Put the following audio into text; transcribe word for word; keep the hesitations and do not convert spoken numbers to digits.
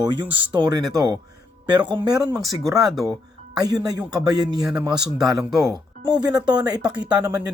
Yung story nito. Pero kung meron mang sigurado, ayun na yung kabayanihan ng mga sundalong to. Movie na to na ipakita naman yung